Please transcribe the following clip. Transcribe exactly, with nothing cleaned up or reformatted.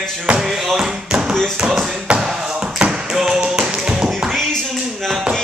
Your way, all you do is fuss and pout. You're the only reason I